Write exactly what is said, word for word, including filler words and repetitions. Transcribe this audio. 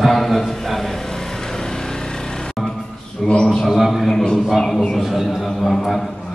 Dan sekitarnya. Sallallahu Alaihi Wasallam yang berupa Allahumma sholli ala Muhammad.